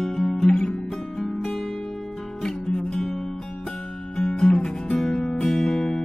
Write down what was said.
(no speech)